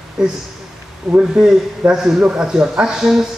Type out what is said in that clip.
Will be that you look at your actions.